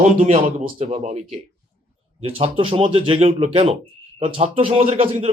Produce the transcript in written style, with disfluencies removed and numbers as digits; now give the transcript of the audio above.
তখন তুমি আমাকে বুঝতে পারবো আমি কে। যে ছাত্র সমাজে জেগে উঠলো কেন? কারণ ছাত্র সমাজের কাছে কিন্তু।